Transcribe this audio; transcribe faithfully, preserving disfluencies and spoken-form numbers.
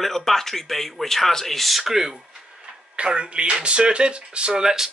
Little battery bay which has a screw currently inserted, so let's